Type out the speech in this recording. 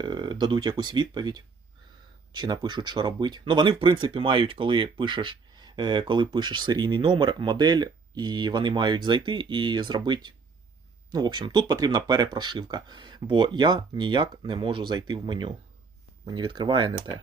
Дадуть якусь відповідь, чи напишуть, що робить. Ну, вони, в принципі, мають, коли пишеш серійний номер, модель, і вони мають зайти і зробити. Ну, в общем, тут потрібна перепрошивка, бо я ніяк не можу зайти в меню. Мені відкриває не те.